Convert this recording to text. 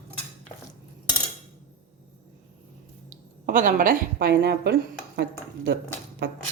അപ്പോൾ നമ്മുടെ പൈനാപ്പിൾ.